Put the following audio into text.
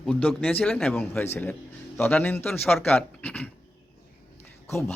উদ্যোগ নিয়েছিলেন এবং হয়েছিলেন। তদানীন্তন সরকার খুব।